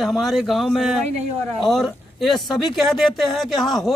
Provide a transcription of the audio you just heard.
हमारे गांव में और ये सभी कह देते हैं कि हाँ हो।